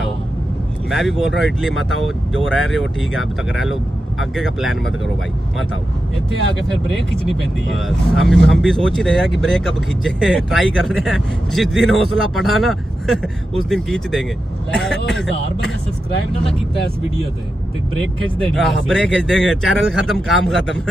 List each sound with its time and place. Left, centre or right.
0.8 s speech: centre
7.7 s speech: centre
18.5 s speech: centre